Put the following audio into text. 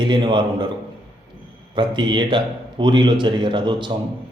తెలియని వారు ఉండరు. ప్రతి ఏటా పూరిలో జరిగే రథోత్సవం.